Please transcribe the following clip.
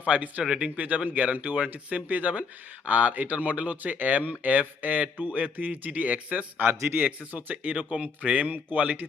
5 star rating পেয়ে যাবেন, guarantee warranty same পেয়ে যাবেন। আর এটার মডেল হচ্ছে MFA2A3 GDXS। আর GDXS হচ্ছে এরকম ফ্রেম কোয়ালিটি।